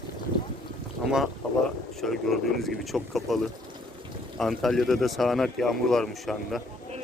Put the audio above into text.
Ama hava şöyle gördüğünüz gibi çok kapalı. Antalya'da da sağanak yağmur varmış şu anda.